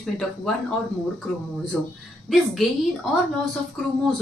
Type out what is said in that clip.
Of one or more chromosome. This gain or loss of chromosome.